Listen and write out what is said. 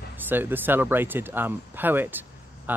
So the celebrated poet